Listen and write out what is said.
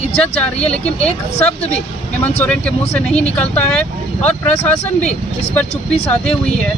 इज्जत जा रही है, लेकिन एक शब्द भी हेमंत सोरेन के मुंह से नहीं निकलता है और प्रशासन भी इस पर चुप्पी साधे हुई है।